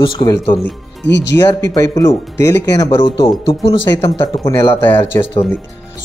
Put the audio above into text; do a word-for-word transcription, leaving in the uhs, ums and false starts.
దూసుకు వెళ్తోంది. ఈ జీఆర్పీ పైపులు తేలికైన బరువుతో తుప్పును సైతం తట్టుకునేలా తయారు చేస్తుంది.